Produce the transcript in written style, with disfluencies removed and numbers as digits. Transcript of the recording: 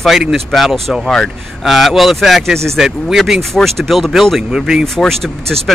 Fighting this battle so hard? Well, the fact is that we're being forced to build a building. We're being forced to spend